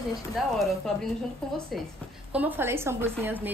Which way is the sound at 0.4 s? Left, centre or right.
Centre.